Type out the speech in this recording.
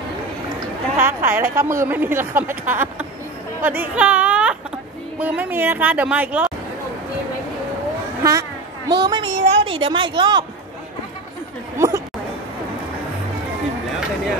นะคะขายอะไรคะมือไม่มีแล้วค่ะแม่ค้า สวัสดีค่ะ มือไม่มีนะคะ เดี๋ยวมาอีกรอบ ฮะมือไม่มีแล้วดิเดี๋ยวมาอีกรอบ อิ่มแล้วแค่เนี้ย